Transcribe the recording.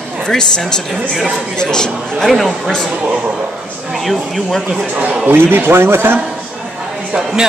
A very sensitive, beautiful musician. I don't know him personally. I mean, you work with him. Will you be playing with him? No.